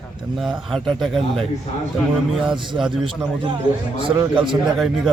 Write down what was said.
त्यांना heart attack आलेला आहे. त्यामुळे मी आज अधिवेशनामधून सरळ काल संध्याकाळी निघालो.